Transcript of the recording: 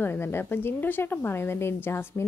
പറയുന്നുണ്ട്. അപ്പം ജിന്റോ ചേട്ടൻ പറയുന്നുണ്ട് ജാസ്മിൻ.